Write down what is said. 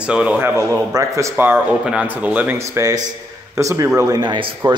So it'll have a little breakfast bar open onto the living space. This will be really nice. Of course,